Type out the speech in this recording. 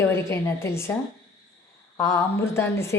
ఎవరికైనా తెలుసా? ఆ అమృతాన్ని.